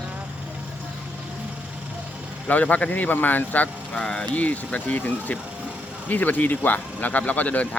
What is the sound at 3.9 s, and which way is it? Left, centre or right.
Speech, centre.